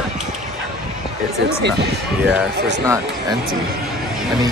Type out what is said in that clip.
If it's not, yeah, if it's not empty. I mean,